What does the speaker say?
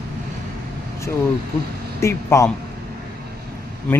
So குட்டி bomb.